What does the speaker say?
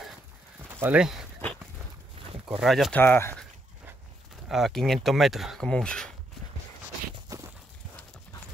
¿Vale? El corral ya está a 500 metros, como mucho.